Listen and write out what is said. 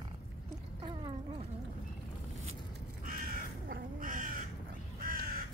(no speech)